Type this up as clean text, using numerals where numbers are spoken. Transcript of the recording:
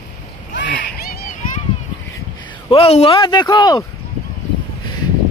वो हुआ देखो।